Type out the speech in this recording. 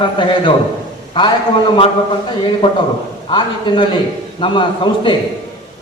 ಅಂತ ಹೇಳಿದವರು, ಕಾಯಕವನ್ನು ಮಾಡಬೇಕು ಅಂತ ಹೇಳಿಕೊಟ್ಟವರು. ಆ ನಿಟ್ಟಿನಲ್ಲಿ ನಮ್ಮ ಸಂಸ್ಥೆ.